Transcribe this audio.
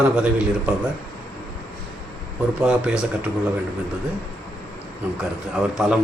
பதவியில் இருப்பவர் பொறுப்பாக பேச கற்றுக்கொள்ள வேண்டும் என்பது நம் கருத்து. அவர் பல.